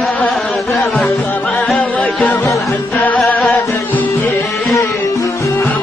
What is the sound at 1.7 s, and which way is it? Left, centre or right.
Music, centre.